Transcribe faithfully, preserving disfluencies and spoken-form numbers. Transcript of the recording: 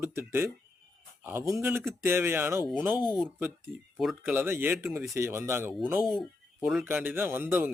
கொடுத்துட்டு அவங்களுக்கு தேவையான உணவு உற்பத்தி பொருட்களை தான் ஏற்றுமதி செய்ய வந்தாங்க. உணவு பொருட்காண்டி தான் வந்தவங்க.